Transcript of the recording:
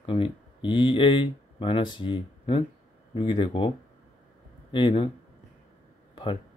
그럼 2a-2는 6이 되고 a는 8.